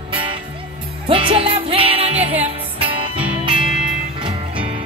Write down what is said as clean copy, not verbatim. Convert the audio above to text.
Put your left hand on your hips.